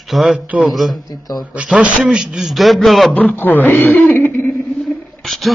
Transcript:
Šta je to, bre? Nisam ti toliko. Šta si mi zdebljala brkove, bre? Šta?